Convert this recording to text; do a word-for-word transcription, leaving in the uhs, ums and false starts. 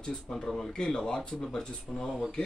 Purchase பண்ணுறவங்களுக்கு இல்லை வாட்ஸ்அப்பில் பர்ச்சேஸ் பண்ணாலும் ஓகே.